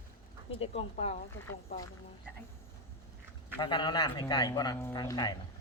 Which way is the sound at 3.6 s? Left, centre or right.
Centre.